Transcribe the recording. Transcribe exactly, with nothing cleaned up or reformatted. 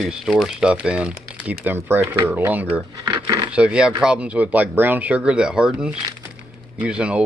To store stuff in to keep them fresher or longer. So if you have problems with like brown sugar that hardens, use an old